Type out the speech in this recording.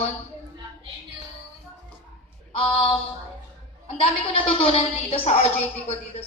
Ang dami ko natutunan dito sa OJT ko dito.